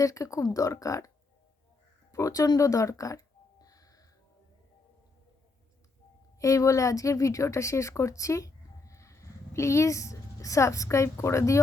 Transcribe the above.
খুব দরকার, প্রচণ্ড দরকার। এই বলে আজকের ভিডিওটা শেষ করছি। প্লিজ সাবস্ক্রাইব করে দিও।